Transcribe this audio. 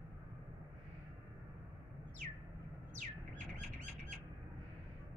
(no speech)